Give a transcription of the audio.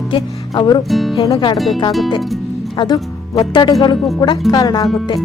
ಅವರು ಹೆಣಗಾಡಬೇಕಾಗುತ್ತೆ. ಅದು ಒತ್ತಡಗಳಿಗೂ ಕೂಡ ಕಾರಣ ಆಗುತ್ತೆ.